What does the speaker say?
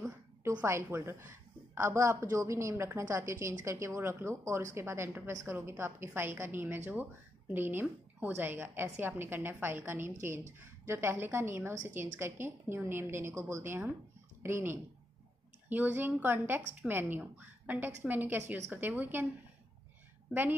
To file folder. अब आप जो भी नेम रखना चाहते हो चेंज करके वो रख लो और उसके बाद एंटर प्रेस करोगे तो आपकी फ़ाइल का नेम है जो वो रीनेम हो जाएगा। ऐसे आपने करना है फ़ाइल का नेम चेंज। जो पहले का नेम है उसे चेंज करके न्यू नेम देने को बोलते हैं हम rename. Using context menu. Context menu कैसे यूज़ करते हैं? We can when.